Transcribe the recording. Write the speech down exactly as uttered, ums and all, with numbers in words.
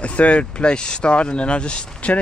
A third place start, and then I was just chilling.